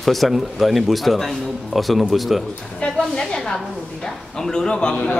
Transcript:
First time got any booster? First time no booster. Also no booster. ဆရာကမနေ့ပြန်လာဖို့လို့ဒီလား။ မလို့တော့ပါဘူး။